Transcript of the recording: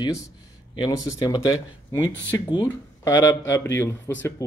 Ele é um sistema até muito seguro. Para abri-lo, você puxa.